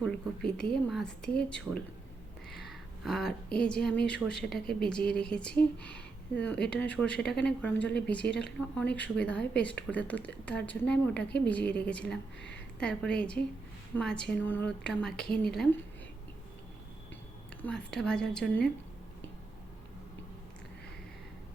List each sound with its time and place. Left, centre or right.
0.0 s speech: centre
12.4 s a sound: left
12.8 s speech: centre
17.9 s speech: centre